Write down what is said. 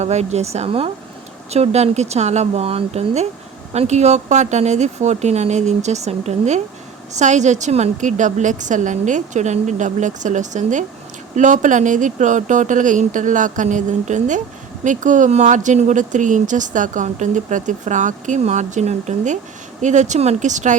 Provide చేసాము. చూడ్డానికి చాలా బాగుంటుంది. మనకి యోక్ పార్ట్ అనేది 14 అనేది ఇంచెస్ ఉంటుంది. సైజ్ వచ్చి మనకి XXL అండి. చూడండి, XXL వస్తుంది. లోపల అనేది టోటల్గా ఇంటర్లాక్ అనేది ఉంటుంది. మీకు మార్జిన్ కూడా 3 ఇంచెస్ దాకా ఉంటుంది. ప్రతి ఫ్రాక్కి మార్జిన్ ఉంటుంది. ఇది వచ్చి మనకి స్ట్రైట్.